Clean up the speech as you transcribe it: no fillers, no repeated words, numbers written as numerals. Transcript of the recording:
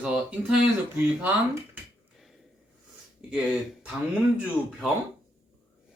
그래서 인터넷에서 구입한 이게 당음주 병?